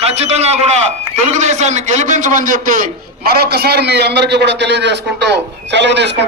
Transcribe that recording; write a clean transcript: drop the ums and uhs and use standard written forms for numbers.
ఖచ్చితంగా కూడా తెలుగుదేశాన్ని గెలిపించమని చెప్పి మరొకసారి మీ అందరికీ కూడా తెలియజేసుకుంటూ సెలవు తీసుకుంటూ.